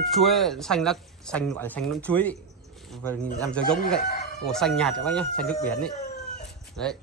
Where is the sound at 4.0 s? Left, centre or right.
Left.